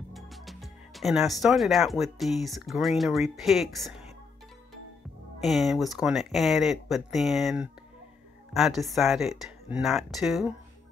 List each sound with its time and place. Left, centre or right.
0.1 s speech: centre
5.4 s speech: centre